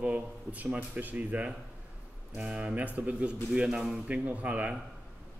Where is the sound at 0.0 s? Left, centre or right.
Right.